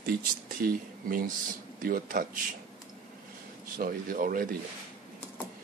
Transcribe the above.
DT means dual touch. So it is already.